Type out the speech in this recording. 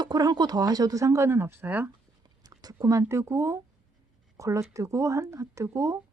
코를 한 코 더 하셔도 상관은 없어요. 두 코만 뜨고 걸러뜨고 하나 뜨고.